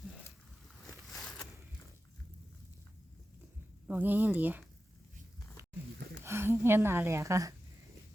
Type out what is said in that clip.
ดอกใหญ่อีหลี เห็ดหน้าแหล่ค่ะ